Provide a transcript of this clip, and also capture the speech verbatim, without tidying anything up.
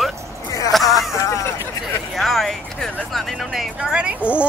Yeah, all right. Let's not name no names. Y'all ready? Ooh.